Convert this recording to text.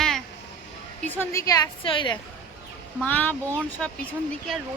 হ্যাঁ, পিছন দিকে আসছে, ওই দেখ মা বোন সব পিছন দিকে। আর।